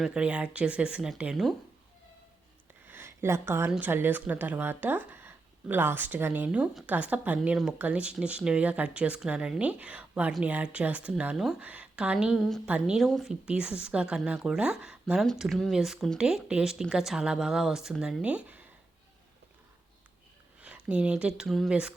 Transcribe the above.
ఇక్కడ యాడ్ చేసేసినట్టేను. ఇలా కార్న్ చల్లేసుకున్న తర్వాత లాస్ట్గా నేను కాస్త పన్నీర్ ముక్కల్ని చిన్న చిన్నవిగా కట్ చేసుకున్నానండి, వాటిని యాడ్ చేస్తున్నాను. కానీ పన్నీరు పీసెస్గా కన్నా కూడా మనం తురిమి వేసుకుంటే టేస్ట్ ఇంకా చాలా బాగా వస్తుందండి. నేనైతే తురిమి.